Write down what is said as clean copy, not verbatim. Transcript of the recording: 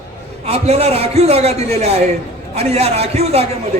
आपल्याला राखीव जागा दिलेल्या आहेत आणि या राखीव जागेमध्ये.